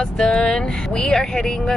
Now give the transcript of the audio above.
Done. We are heading